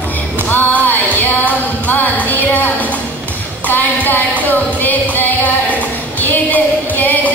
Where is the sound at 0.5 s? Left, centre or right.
Left.